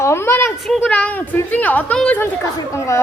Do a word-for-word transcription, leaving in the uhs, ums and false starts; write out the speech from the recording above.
엄마랑 친구랑 둘 중에 어떤 걸 선택하실 건가요?